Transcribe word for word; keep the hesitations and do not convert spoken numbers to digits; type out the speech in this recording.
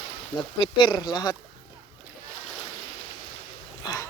Nag-prepare lahat.